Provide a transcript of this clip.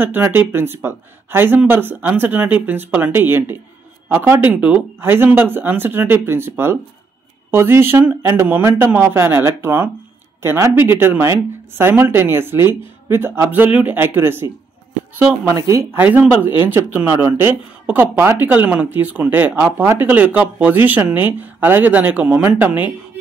Uncertainty principle. Heisenberg's uncertainty principle అంటే ఏంటి? According to Heisenberg's uncertainty principle, position and momentum of an electron cannot be determined simultaneously with absolute accuracy. So మనకి Heisenberg ఏం చెప్తున్నాడు అంటే, ఒక పార్టికల్ని మనం తీసుకుంటే ఆ పార్టికల్ యొక్క పొజిషన్ని అలాగే దాని యొక్క మొమెంటమ్ని